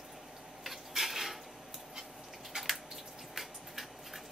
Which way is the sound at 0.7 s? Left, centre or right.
Centre.